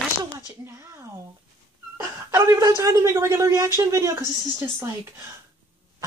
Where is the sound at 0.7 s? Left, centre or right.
Right.